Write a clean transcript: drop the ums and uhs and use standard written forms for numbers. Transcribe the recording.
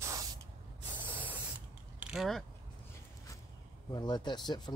All right. I'm going to let that sit for